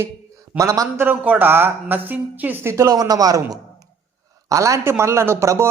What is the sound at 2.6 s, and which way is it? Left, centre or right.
Speech, right.